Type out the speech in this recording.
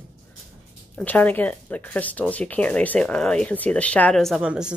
I'm trying to get the crystals. You can't really see. Oh, you can see the shadows of them. This